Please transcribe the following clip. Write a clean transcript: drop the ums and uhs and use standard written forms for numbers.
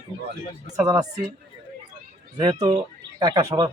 শুভেচ্ছা জানাচ্ছি। যেহেতু কাকা সবার।